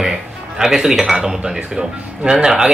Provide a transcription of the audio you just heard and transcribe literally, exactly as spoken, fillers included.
ね、揚げすぎたかなと思ったんですけど、なんなら揚げ